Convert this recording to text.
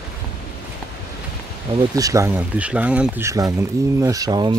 Aber die Schlangen, die Schlangen, die Schlangen. Immer schauen,